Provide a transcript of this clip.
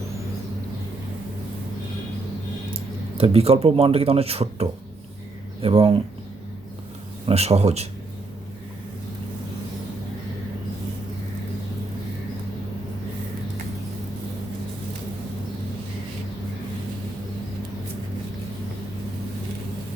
তো বিকল্প মানটা কিন্তু অনেক ছোট্ট এবং মানে সহজ।